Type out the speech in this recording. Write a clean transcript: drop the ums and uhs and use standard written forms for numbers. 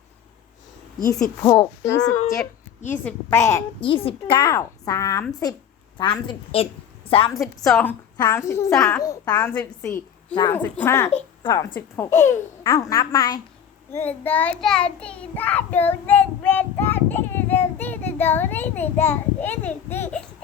26 27 28 29 30 31 32 33 34 35 36เอ้านับใหม่ 1 2 3 4 5 6 7 8 9 10 11 12 13 14 35 36 36เอ้านับใหม่ 1 2 3 4 5 6 7 8 9 10 11 12 13 14.